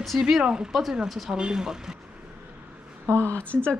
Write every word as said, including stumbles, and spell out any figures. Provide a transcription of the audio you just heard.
집이랑 오빠 집이랑 진짜 잘 어울리는 것 같아. 와, 진짜.